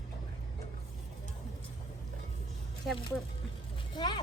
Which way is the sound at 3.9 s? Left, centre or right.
Centre.